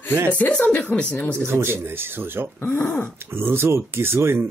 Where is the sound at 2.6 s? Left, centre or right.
Left.